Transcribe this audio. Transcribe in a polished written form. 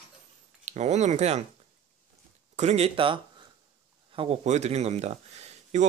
오늘은 그냥 그런 게 있다 하고 보여드리는 겁니다. 이거.